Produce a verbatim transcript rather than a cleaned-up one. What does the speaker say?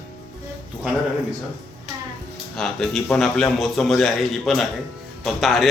तू खाणार आहे ना मिसळ? हा, तर ही पण आपल्या महोत्सवमध्ये आहे, ही पण आहे. फक्त आर्य.